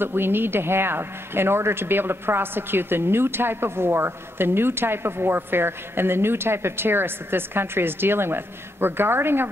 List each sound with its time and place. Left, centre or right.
0.0 s speech: right